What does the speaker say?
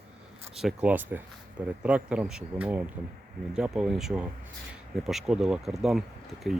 Все класти перед трактором, щоб воно вам там не ляпало нічого, не пошкодило кардан, таке.